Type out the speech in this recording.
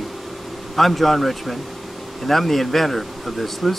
I'm John Richmond, and I'm the inventor of the Sluice.